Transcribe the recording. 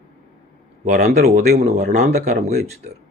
వారందరూ ఉదయమును మరణాంధకారముగా ఎంచుతారు.